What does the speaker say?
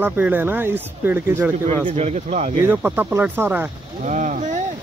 पेड़ है ना, इस पेड़ के जड़ के पास, जड़ के थोड़ा आगे ये जो पत्ता पलट सा रहा है। हाँ।